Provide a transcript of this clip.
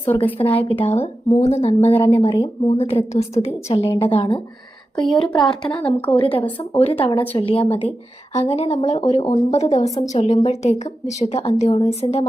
സ്വർഗസ്ഥനായ പിതാവ്, 3 നന്മ നിറഞ്ഞ മറിയം, 3 ത്രിത്വസ്തുതി ചൊല്ലേണ്ടതാണ്. അപ്പോൾ ഈ ഒരു പ്രാർത്ഥന നമുക്ക് ഒരു ദിവസം ഒരു തവണ ചൊല്ലിയാൽ മതി. അങ്ങനെ നമ്മൾ ഒരു 9 ദിവസം ചൊല്ലുമ്പോഴത്തേക്കും വിശുദ്ധ അന്ത്യോണോസിന്റെ